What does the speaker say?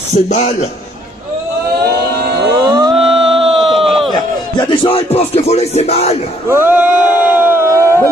C'est mal. Il y a des gens qui pensent que voler c'est mal. Mais